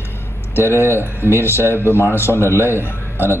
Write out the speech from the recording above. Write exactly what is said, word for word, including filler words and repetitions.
ત્યારે મીર સાહેબ માણસોને લઈ અને